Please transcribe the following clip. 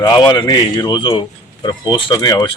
రావాలని ఈరోజు మరి పోస్టర్ని.